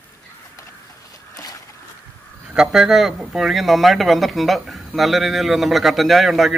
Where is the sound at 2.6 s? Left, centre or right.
Centre.